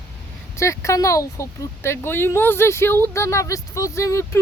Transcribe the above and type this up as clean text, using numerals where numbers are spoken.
Trzech kanałów oprócz tego i może się uda, nawet stworzymy.